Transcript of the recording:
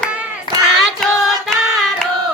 સાચો તારો.